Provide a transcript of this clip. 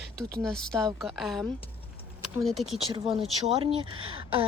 Тут у нас вставка М. Вони такі червоно-чорні.